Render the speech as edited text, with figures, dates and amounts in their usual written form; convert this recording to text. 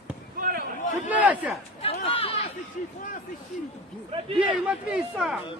Цепляйся! Бей, Матвей, сам!